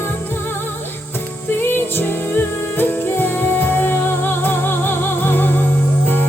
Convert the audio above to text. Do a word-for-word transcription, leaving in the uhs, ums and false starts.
비출게요.